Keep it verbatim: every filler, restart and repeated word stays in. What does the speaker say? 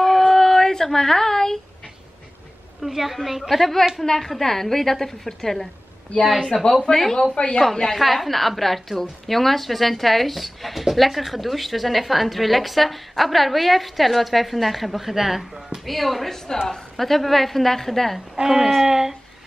Hoi, zeg maar hi. Ik zeg niks. Wat hebben wij vandaag gedaan? Wil je dat even vertellen? Ja, is naar boven, Nee? naar boven. Ja, ja, Kom, ik ga ja. even naar Abrar toe. Jongens, we zijn thuis. Lekker gedoucht. We zijn even aan het relaxen. Abrar, wil jij vertellen wat wij vandaag hebben gedaan? Heel rustig. Wat hebben wij vandaag gedaan? Kom eens. Uh,